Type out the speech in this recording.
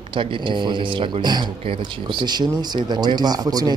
Target for the struggling to Kaizer Chiefs. Quotation say that it is fortunate.